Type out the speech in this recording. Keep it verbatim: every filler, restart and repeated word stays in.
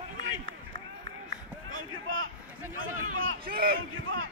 Don't give up! Don't give up! Don't give up!